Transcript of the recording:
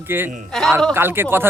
আর কালকে কথা।